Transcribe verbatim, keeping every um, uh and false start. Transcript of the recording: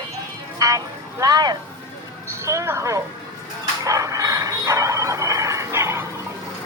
And lion, Singh.